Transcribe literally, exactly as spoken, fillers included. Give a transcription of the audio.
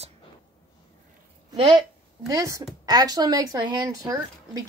That this actually makes my hands hurt.